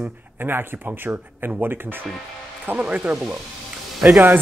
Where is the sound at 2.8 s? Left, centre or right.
Right.